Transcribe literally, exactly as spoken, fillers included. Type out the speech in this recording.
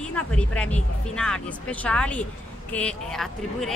Per i premi finali e speciali che attribuiremo.